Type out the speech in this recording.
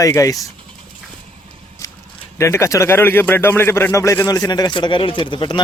Guys, രണ്ട് കച്ചവടക്കാരെ വിളിക്കുക. Bread omelette, bread omelette എന്ന് വിളിച്ച് രണ്ട് കച്ചവടക്കാരെ വിളിച്ചെടുത്ത് പെട്ടെന്ന്.